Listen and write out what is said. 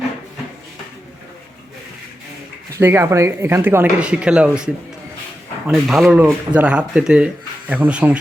আসলে আপনার এখান থেকে অনেকেরই শিক্ষা নেওয়া উচিত। অনেক ভালো লোক যারা হাত পেতে এখনো সংসার।